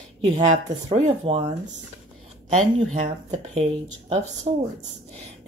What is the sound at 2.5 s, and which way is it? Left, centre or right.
Speech, right.